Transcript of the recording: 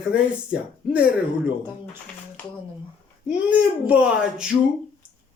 Перехрестя не регульоване. Там нічого нікого нема. Не бачу.